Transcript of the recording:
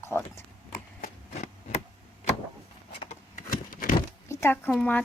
Kot. I taką ma.